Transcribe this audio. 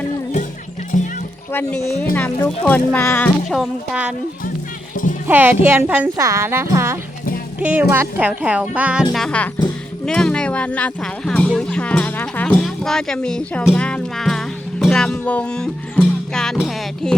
วันนี้นำทุกคนมาชมการ แห่เทียนพรรษานะคะ ที่วัดแถวแถวบ้านนะคะ เนื่องในวันอาสาฬหบูชานะคะ ก็จะมีชาวบ้านมาลำวง การแห่เทียน